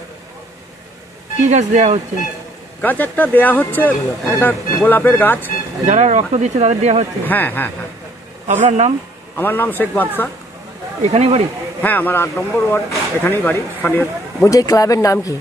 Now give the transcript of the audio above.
কি গাছ দেওয়া হচ্ছে? গাছ একটা দেয়া হচ্ছে, একটা গোলাপের গাছ। যারা রক্ত দিচ্ছে তাদের দেওয়া হচ্ছে? হ্যাঁ হ্যাঁ হ্যাঁ। আপনার নাম? আমার নাম শেখ বাদশা। এখানেই বাড়ি? হ্যাঁ, আমার 8 নম্বর ওয়ার্ড, এখানেই বাড়ি, স্থানীয়। বলছি এই ক্লাবের নাম কি?